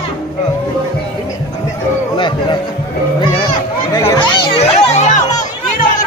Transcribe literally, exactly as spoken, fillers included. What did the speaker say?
Này, này. Này, này.